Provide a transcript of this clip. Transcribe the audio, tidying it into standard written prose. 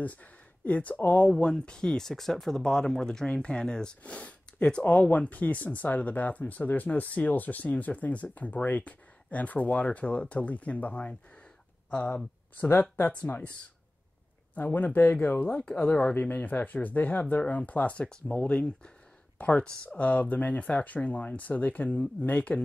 It's all one piece except for the bottom where the drain pan is. It's all one piece inside of the bathroom, so there's no seals or seams or things that can break and for water to leak in behind. So that's nice. Now, Winnebago, like other RV manufacturers, they have their own plastics molding parts of the manufacturing line, so they can make and